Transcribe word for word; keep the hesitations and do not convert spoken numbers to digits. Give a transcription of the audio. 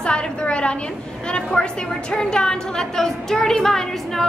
Side of the red onion, and of course they were turned on to let those dirty miners know.